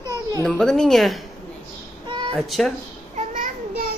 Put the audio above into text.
Number नहीं है? अच्छा।